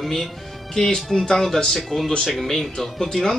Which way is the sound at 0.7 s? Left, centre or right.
Centre.